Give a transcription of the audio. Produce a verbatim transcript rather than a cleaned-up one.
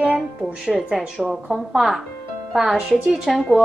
不是在说空话，把实际成果。